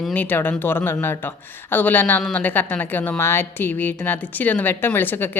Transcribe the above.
എണ്ണീറ്റ് അവിടെ ഒന്ന് തുറന്നിടണം കേട്ടോ. അതുപോലെ തന്നെ അന്നുണ്ടെങ്കിൽ കർട്ടനൊക്കെ ഒന്ന് മാറ്റി വീട്ടിനകത്ത് ഇച്ചിരി ഒന്ന് വെട്ടം വെളിച്ചമൊക്കെ.